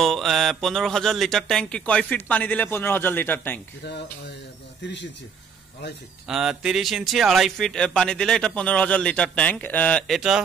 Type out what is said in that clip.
15,000 litre tank কয় fit পানি দিলে 15,000 লিটার ট্যাঙ্ক? এটা 30 ইঞ্চি 2.5 ফিট। 30 ইঞ্চি 2.5 ফিট পানি দিলে এটা 15,000 লিটার ট্যাঙ্ক। এটা।